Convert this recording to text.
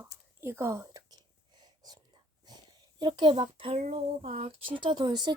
이거 이렇게 있습니다. 이렇게 막 별로 막 진짜 돈 쓰.